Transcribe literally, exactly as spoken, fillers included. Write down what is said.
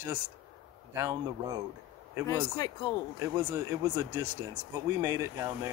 Just down the road. It was It was quite cold. It was a it was a distance, but we made it down there.